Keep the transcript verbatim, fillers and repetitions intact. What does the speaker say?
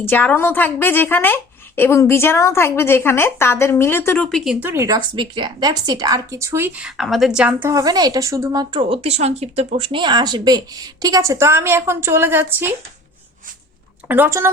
জারণও থাকবে যেখানে এবং বিজারণও থাকবে যেখানে, তাদের মিলিত রূপই কিন্তু রিডক্স বিক্রিয়া। That's it, আর কিছুই আমাদের জানতে হবে না, এটা শুধুমাত্র অতি সংক্ষিপ্ত প্রশ্নেই আসবে, ঠিক আছে? তো আমি এখন চলে যাচ্ছি রচনা।